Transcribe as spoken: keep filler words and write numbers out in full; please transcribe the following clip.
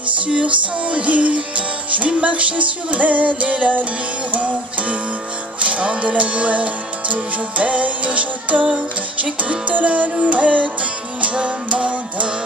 Sur son lit, je lui marchais sur l'aile et la lui rompit. Au chant de l'alouette, je veille et je dors, j'écoute l'alouette puis je m'endors.